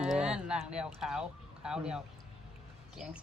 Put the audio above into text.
ล้างแล้วขาว ขาวแล้ว แกง